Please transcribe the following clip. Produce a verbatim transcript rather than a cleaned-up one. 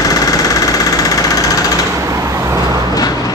(no speech)